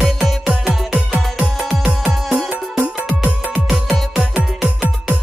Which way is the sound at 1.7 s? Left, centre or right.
Centre.